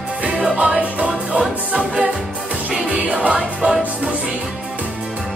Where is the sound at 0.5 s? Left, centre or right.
Right.